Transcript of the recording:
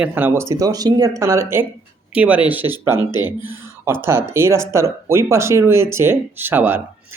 থানা অবস্থিত। সিঙ্গাইর থানার একেবারে শেষ প্রান্তে, অর্থাৎ এই রাস্তার ওই পাশে রয়েছে সাভার।